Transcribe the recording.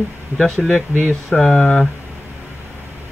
Just select this.